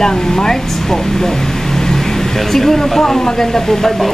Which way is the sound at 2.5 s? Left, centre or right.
Centre.